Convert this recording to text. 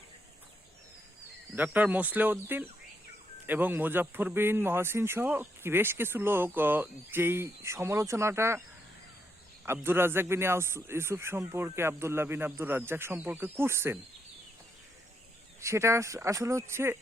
doctor Mosleuddin এবং মুজাফফর বিন মহসিন সহ বেশ কিছু লোক যেই সমালোচনাটা আব্দুর রাজ্জাক বিন ইউসুফ সম্পর্কে, আব্দুল্লাহ বিন আব্দুর রাজ্জাক সম্পর্কে করছেন, সেটা আসলে হচ্ছে